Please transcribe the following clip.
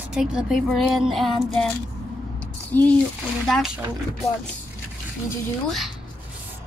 Take the paper in and then see what it actually wants me to do.